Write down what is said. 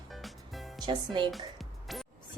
Часник.